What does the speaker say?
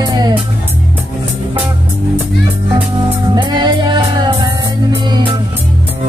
Meilleur ennemi.